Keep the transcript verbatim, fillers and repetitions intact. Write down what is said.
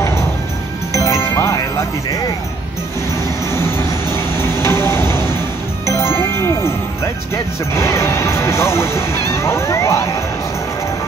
It's my lucky day. Ooh, let's get some wins to go with these multipliers.